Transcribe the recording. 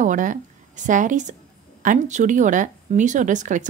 Sarees and சுடியோட Meesho dress collection.